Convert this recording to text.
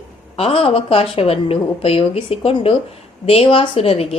ಆ ಅವಕಾಶವನ್ನು ಉಪಯೋಗಿಸಿಕೊಂಡು ದೇವಾಸುರರಿಗೆ.